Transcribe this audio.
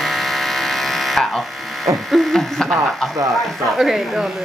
Ow. Stop, stop, stop. Okay, don't do it.